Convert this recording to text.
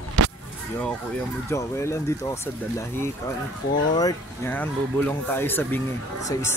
Yo, Kuya mo Joel, andito ako sa Dalahican Port. Yan, bubulong tayo sa bingi. Sa